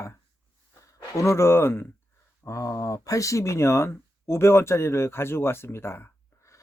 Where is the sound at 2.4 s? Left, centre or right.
Left.